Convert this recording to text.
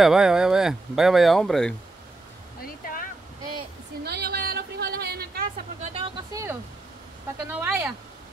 Vaya, vaya, vaya, vaya, vaya, hombre, dijo. Ahorita va. Si no, yo voy a dar los frijoles allá en la casa porque yo tengo cocido. Para que no vaya.